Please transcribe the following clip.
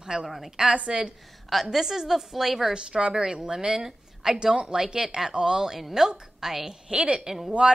Hyaluronic acid. This is the flavor strawberry lemon. I don't like it at all in milk. I hate it in water.